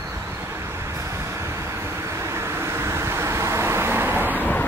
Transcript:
(no speech)